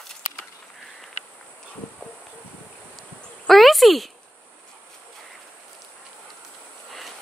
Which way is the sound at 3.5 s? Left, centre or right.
Centre.